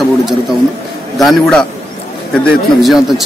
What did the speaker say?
జరుగుతూ ఉంది. దాన్ని కూడా పెద్ద ఎత్తున విజయవంతం.